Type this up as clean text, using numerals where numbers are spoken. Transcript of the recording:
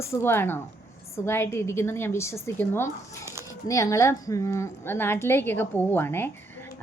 സുഖമാണോ? സുഖമായിട്ട് ഇരിക്കുന്നെന്ന് ഞാൻ വിശ്വസിക്കുന്നു. ഇന്ന് ഞങ്ങൾ നാട്ടിലേക്കൊക്കെ പോവുകയാണേ.